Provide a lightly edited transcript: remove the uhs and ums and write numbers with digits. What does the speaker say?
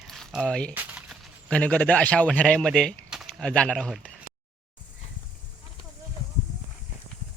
घनगर्द अशा वनराईमध्ये जाणार आहोत.